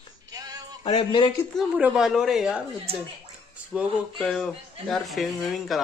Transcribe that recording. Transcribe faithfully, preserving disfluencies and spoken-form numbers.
अरे मेरे कितने बुरे बाल हो रहे यार, सुबह को यार शेविंग वेविंग करा।